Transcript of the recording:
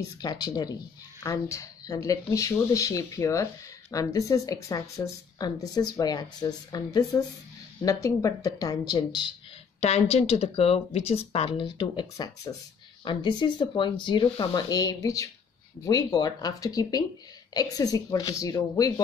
Is catenary, and let me show the shape here, and this is x-axis and this is y-axis, and this is nothing but the tangent to the curve which is parallel to x-axis, and this is the point 0 comma a which we got after keeping x is equal to 0.